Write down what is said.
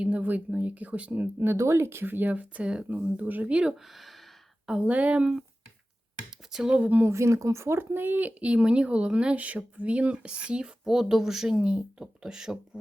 Не видно якихось недоліків, я в це, ну, не дуже вірю. Але в цілому він комфортний, і мені головне, щоб він сів по довжині, тобто, щоб